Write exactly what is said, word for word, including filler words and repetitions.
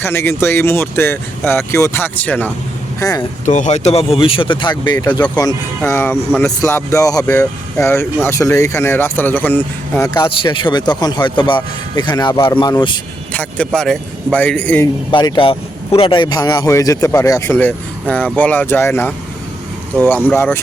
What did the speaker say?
এখানে কিন্তু এই মুহূর্তে আহ, কেউ থাকছে না। হ্যাঁ, তো হয়তো বা ভবিষ্যতে থাকবে। এটা যখন আহ, মানে স্ল্যাব দেওয়া হবে, আহ, আসলে এখানে রাস্তাটা যখন আহ, কাজ শেষ হবে তখন হয়তো বা এখানে আবার মানুষ থাকতে পারে, বা এই- এই বাড়িটা পুরাটাই ভাঙা হয়ে যেতে পারে, আসলে আহ, বলা যায় না। তো আমরা আরও।